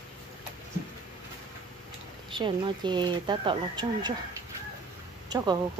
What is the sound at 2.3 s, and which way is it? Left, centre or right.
Speech, centre.